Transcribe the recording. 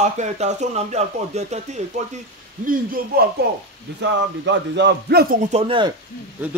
Affectation na mbi encore, directeur ti école ti Lindjobo encore. Déjà mbi ga déjà vrai fonctionnaire. Et